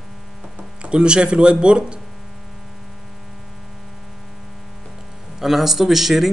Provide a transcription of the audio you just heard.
كله شايف ال whiteboard؟ أنا ه stop ال sharing.